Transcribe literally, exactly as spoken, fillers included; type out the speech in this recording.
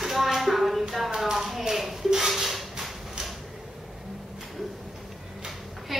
ได้ค่ะวันนี้จะมาร้องเพลง เพลง